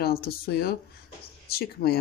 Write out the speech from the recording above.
Altı suyu çıkmaya.